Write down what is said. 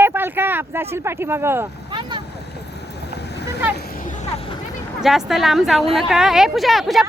पालका, जाशील पाठीमाग. जास्त लांब जाऊ नका. ए पूजा, पूजा.